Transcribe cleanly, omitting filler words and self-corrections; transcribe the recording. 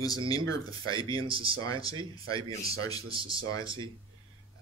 Was a member of the Fabian Society, Fabian Socialist Society.